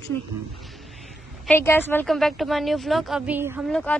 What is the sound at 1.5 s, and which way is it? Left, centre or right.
A woman's voice, centre.